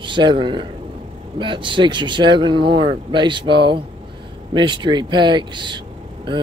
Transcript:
About 6 or 7 more baseball mystery packs.